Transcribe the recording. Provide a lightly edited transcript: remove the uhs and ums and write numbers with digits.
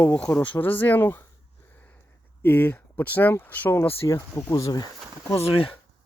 Хорошу резину. І почнемо, що у нас є по кузові. По кузові.